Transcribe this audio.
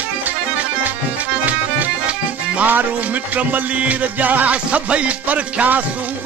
مارو مٽ ملير جا سڀئي پرکياسون.